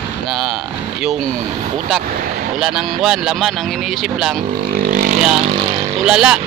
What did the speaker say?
Na yung utak wala nang laman, ang iniisip lang niya tulala.